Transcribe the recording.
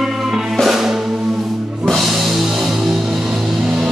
(no speech)